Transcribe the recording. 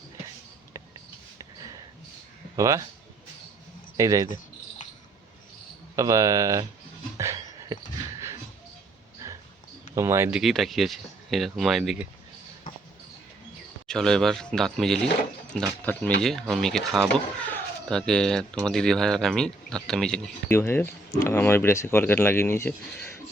বাবা, এই দে, এই দে বাবা। ও মায়ের দিকেই তাকিয়েছে, এই দেখো মায়ের দিকে। চলো এবার দাঁত মেজে নিই, দাঁত ফাত মেজে আমার মেয়েকে খাওয়াবো। তাকে তোমার দিদি ভাই আর আমি দাঁতটা মেজে নিই। দিদি ভাইয়ের আর আমার ব্রাশে কলগেট লাগিয়ে নিয়েছে।